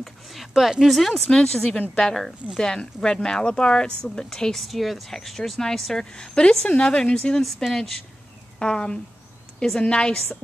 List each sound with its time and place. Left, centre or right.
0.0 s speech: centre
7.4 s speech: centre
8.5 s speech: centre